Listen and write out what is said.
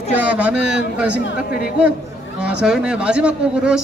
많은 관심 부탁드리고 저희는 마지막 곡으로.